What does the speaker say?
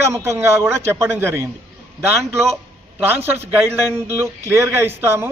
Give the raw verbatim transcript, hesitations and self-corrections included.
ముఖంగా కూడా చెప్పడం జరిగింది. దాంట్లో ట్రాన్స్ఫర్స్ గైడ్ లైన్లు క్లియర్గా ఇస్తాము.